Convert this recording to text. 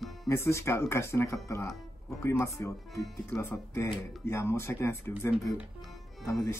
メスしか羽化してなかったら送りますよって言ってくださって、いや、申し訳ないですけど全部ダメでし